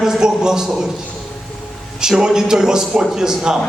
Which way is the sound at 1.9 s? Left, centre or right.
Centre.